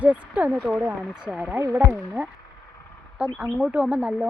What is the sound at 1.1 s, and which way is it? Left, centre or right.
Speech, centre.